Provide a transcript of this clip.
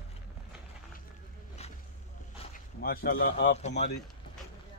माशाल्लाह आप हमारी।